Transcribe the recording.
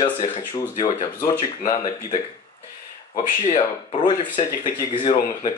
Сейчас я хочу сделать обзорчик на напиток. Вообще я против всяких таких газированных напитков.